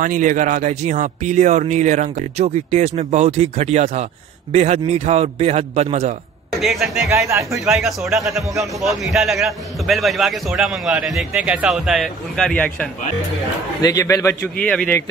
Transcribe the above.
पानी लेकर आ गए। जी हाँ, पीले और नीले रंग का, जो कि टेस्ट में बहुत ही घटिया था, बेहद मीठा और बेहद बदमजा। देख सकते हैं गाइस, आयुष भाई का सोडा खत्म हो गया, उनको बहुत मीठा लग रहा, तो बेल बजवा के सोडा मंगवा रहे हैं। देखते हैं कैसा होता है उनका रिएक्शन। देखिए बेल बज चुकी है, अभी देखते।